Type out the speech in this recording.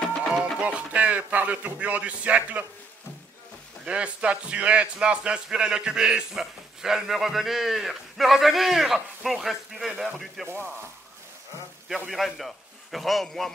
Emportés par le tourbillon du siècle, les statuettes lasses d'inspirer le cubisme veulent me revenir pour respirer l'air du terroir. Tervuren, rends-moi.